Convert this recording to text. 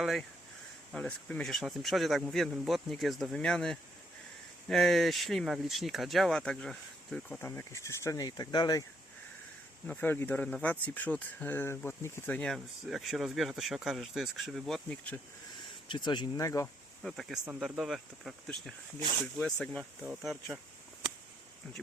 Ale skupimy się jeszcze na tym przodzie, tak jak mówiłem, ten błotnik jest do wymiany. Ślimak licznika działa, także tylko tam jakieś czyszczenie i tak dalej. No felgi do renowacji, przód, błotniki tutaj nie wiem, jak się rozbierze, to się okaże, że to jest krzywy błotnik, czy coś innego. No takie standardowe, to praktycznie większość WS-ek ma te otarcia.